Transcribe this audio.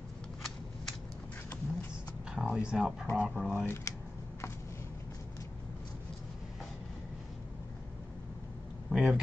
Let's pile these out proper like. We have